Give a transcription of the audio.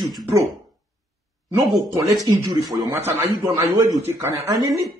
Bro, no go collect injury for your matter. Now you don't, now you where you take carry. And any.